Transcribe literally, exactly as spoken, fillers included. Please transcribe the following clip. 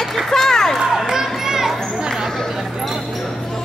Your time.